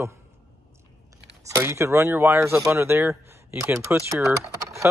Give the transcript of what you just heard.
So you could run your wires up under there. You can put your